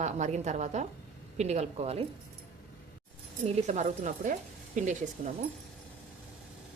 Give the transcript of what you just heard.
మరిగిన తర్వాత పిండి కలుపుకోవాలి. నీళ్ళు ఇట్లా మరుగుతున్నప్పుడే పిండి వేసేసుకుందాము.